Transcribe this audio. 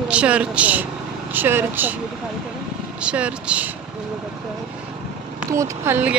Church church church. तूत फल।